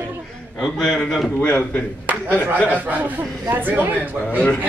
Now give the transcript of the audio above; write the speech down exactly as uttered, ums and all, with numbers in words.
I'm man enough to wear pink. That's right, that's right. Real That's right. man wear pink.